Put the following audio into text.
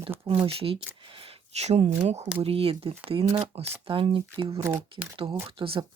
Допоможіть, чому хворіє дитина останні півроку? Того, хто.